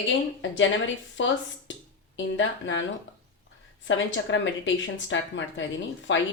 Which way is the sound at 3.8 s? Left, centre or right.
Left.